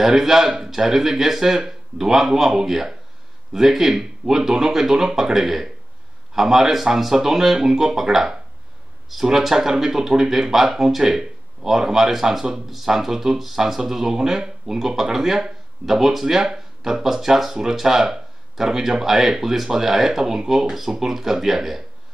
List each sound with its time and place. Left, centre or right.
0.0 s speech: centre